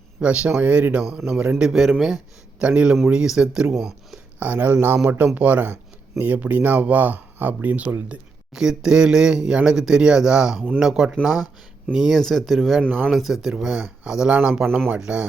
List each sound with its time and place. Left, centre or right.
0.2 s a man's voice: centre
1.7 s speech: centre
2.6 s a man's voice: centre
4.4 s speech: right
5.0 s speech: right
8.5 s a man's voice: centre